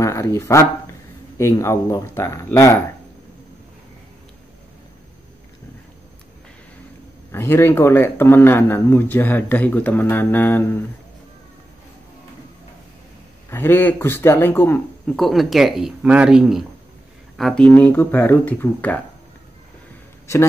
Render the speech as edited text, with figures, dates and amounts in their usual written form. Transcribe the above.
Makrifat ing Allah Ta'ala. Akhirnya engko lek temenanan mujahadah iku temenanan. Akhirnya Gusti Allah engko ngekeki, maringi. Atine iku baru dibuka.